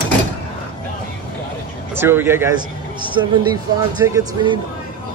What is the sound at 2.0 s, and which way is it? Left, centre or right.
Speech, centre.